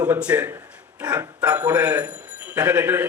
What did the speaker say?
হচ্ছে। তারপরে দেখা যায়।